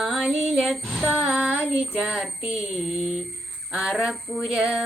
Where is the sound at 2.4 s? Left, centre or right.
Centre.